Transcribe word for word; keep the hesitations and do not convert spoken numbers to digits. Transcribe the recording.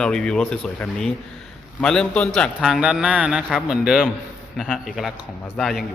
เรารีวิวรถสวยๆคันนี้ มาเริ่มต้นจากทางด้านหน้านะครับ เหมือนเดิมนะฮะเอกลักษณ์ของ Mazda ยังอยู่